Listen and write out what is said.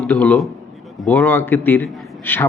মধ্যে হলো বড় আকৃতির।